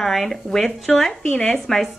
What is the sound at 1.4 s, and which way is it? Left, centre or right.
Speech, left.